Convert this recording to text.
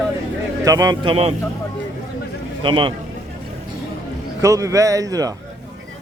Tamam. Tamam. Kıl biber 50 lira.